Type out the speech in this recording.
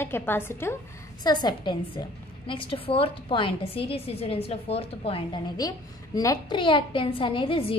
Capacitive susceptance. Next fourth point, series రెజొనెన్స్లో fourth point అనేది net reactance అనేది